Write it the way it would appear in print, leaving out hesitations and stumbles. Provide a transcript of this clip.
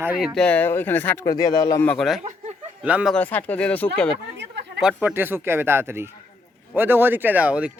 আর এটা ওইখানে শার্ট করে দিয়ে দাও, লম্বা করে, লম্বা করে শার্ট করে দিয়ে দাও, শুকিয়ে যাবে, পটপটে শুকিয়ে যাবে তাড়াতাড়ি। ওই দেখো, ওদিকটা দাও, ওদিকটা।